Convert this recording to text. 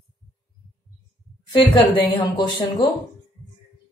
फिर कर देंगे हम क्वेश्चन को।